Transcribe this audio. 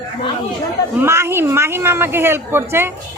মাহিম আমাকে হেল্প করছে।